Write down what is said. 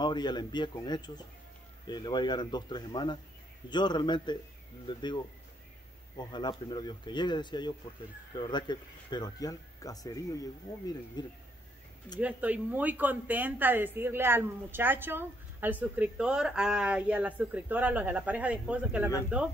Mauri ya la envié con hechos, le va a llegar en 2 o 3 semanas. Yo realmente les digo, ojalá primero Dios que llegue, decía yo, porque de verdad que, pero aquí al caserío llegó, miren, miren. Yo estoy muy contenta de decirle al muchacho, al suscriptor y a la suscriptora, a la pareja de esposos que la mandó.